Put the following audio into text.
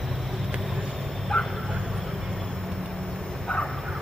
(no speech)